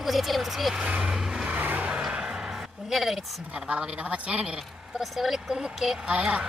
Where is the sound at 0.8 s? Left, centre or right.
Right.